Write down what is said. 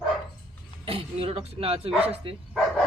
Neurotoxic नावाचं विष असते.